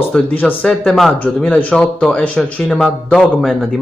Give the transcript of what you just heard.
Il 17 maggio 2018 esce al cinema Dogman di